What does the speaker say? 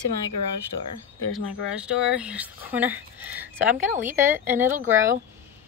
To my garage door. There's my garage door. Here's the corner. So I'm gonna leave it and it'll grow.